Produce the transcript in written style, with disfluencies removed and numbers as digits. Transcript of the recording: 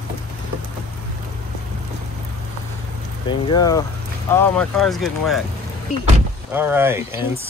Bingo. Oh, my car's getting wet. All right, and